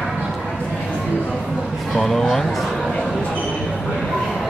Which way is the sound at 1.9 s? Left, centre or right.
Centre.